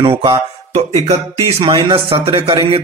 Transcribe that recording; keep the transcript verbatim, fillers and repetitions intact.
का। तो इकतीस माइनस सत्रह करेंगे।